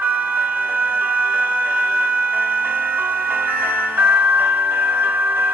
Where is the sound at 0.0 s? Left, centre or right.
Right.